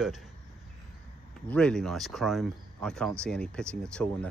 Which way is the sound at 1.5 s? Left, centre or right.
Centre.